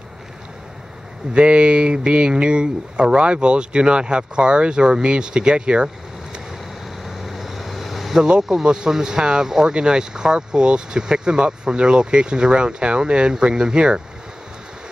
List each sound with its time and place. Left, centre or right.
1.3 s speech: right
7.1 s vehicle: centre
8.2 s speech: right
9.5 s speech: centre